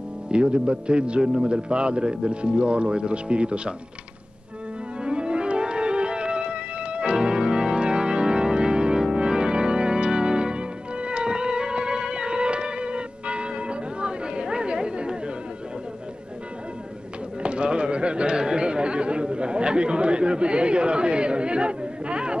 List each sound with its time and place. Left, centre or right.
0.3 s speech: right
5.0 s music: right
9.1 s organ: right
17.4 s a sound: right